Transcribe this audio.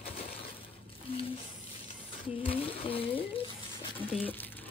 Let me see, is the